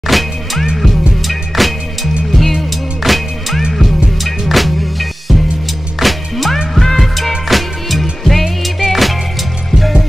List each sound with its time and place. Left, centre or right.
0.0 s music: centre
5.9 s music: centre